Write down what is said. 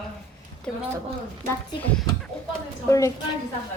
들고 있어봐. 나 찍어. 올릴게.